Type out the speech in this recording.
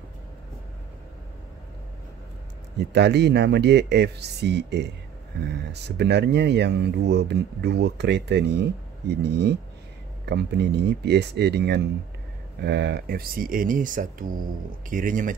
Itali nama dia FCA. Sebenarnya yang dua kereta ni, ini company ni PSA dengan FCA ni satu, kiranya.